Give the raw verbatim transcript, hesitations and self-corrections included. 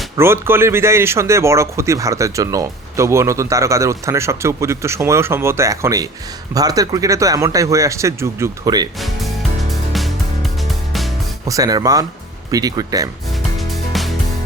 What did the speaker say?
রোহিত কোহলির বিদায় নিঃসন্দেহে বড় ক্ষতি ভারতের জন্য। তবুও নতুন তারকাদের উত্থানের সবচেয়ে উপযুক্ত সময়ও সম্ভবত এখনই। ভারতের ক্রিকেটে তো এমনটাই হয়ে আসছে যুগ যুগ ধরে। Hossain Arman, B D Cric Time.